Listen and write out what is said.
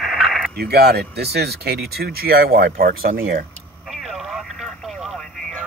You got it. This is KD2GIY, Parks on the Air.